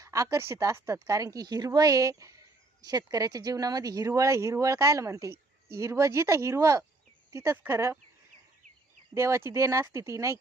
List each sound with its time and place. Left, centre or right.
0.0 s speech: right
2.8 s speech: right
7.5 s speech: right
9.1 s speech: right